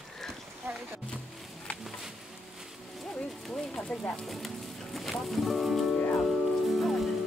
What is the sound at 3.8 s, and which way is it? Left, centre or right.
Speech, left.